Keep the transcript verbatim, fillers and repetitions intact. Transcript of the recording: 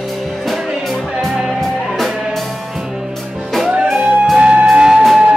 Turning back, she's just